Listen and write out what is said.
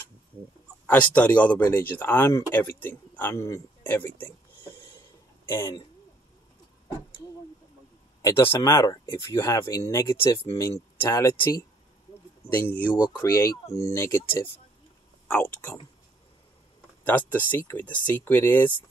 I study all the religions. I'm everything. I'm everything. And it doesn't matter. If you have a negative mentality, then you will create negative outcome. That's the secret. The secret is